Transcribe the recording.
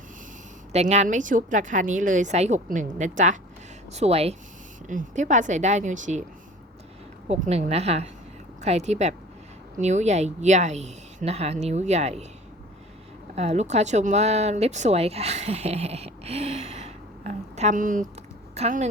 แต่งานไม่ชุบราคานี้เลยไซส์61นะจ๊ะ สวย พี่ปาใส่ได้นิ้วชี้61นะคะ ใครที่แบบ นิ้วใหญ่ๆนะคะ นิ้วใหญ่ ลูกค้าชมว่าเล็บสวยค่ะ ทำครั้งหนึ่ง